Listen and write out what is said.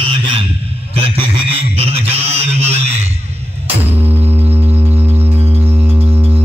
राजन कटहरी बाजार वाले।